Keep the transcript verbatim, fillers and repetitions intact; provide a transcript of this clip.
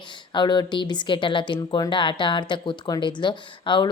ಅವಳು tea biscuit ಎಲ್ಲ ತಿನ್ಕೊಂಡು ಆಟ ಆಡ್ತಾ ಕೂತ್ಕೊಂಡಿದ್ಲು ಅವಳು.